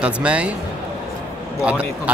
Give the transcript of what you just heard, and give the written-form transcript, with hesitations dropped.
Zmei. Buoni.